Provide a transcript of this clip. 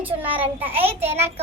ఉన్నారంట. అయితే నాకు.